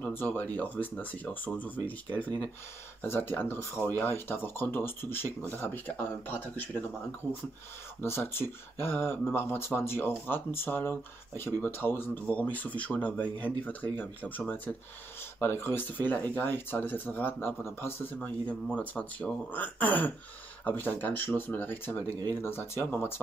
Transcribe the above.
Und so, weil die auch wissen, dass ich auch so und so wenig Geld verdiene. Dann sagt die andere Frau, ja, ich darf auch Kontoauszüge schicken. Und dann habe ich ein paar Tage später nochmal angerufen. Und dann sagt sie, ja, wir machen mal 20 Euro Ratenzahlung, weil ich habe über 1000, warum ich so viel Schulden habe, wegen Handyverträge, habe ich glaube schon mal erzählt. War der größte Fehler, egal, ich zahle das jetzt in Raten ab und dann passt das immer, jeden Monat 20 Euro. Habe ich dann ganz Schluss mit der Rechtsanwältin geredet und dann sagt sie, ja, machen wir.